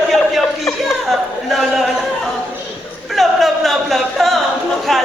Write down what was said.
Pio, pio, pio. Lo, lo, lo. Plo, plo, plo, plo, plo.